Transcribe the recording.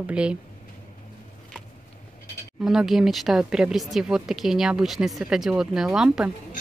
Рублей. Многие мечтают приобрести вот такие необычные светодиодные лампы.